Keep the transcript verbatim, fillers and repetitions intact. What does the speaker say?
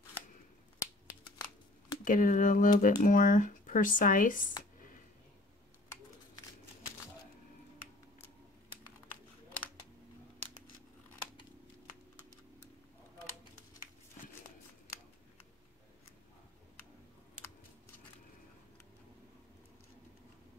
Get it a little bit more precise.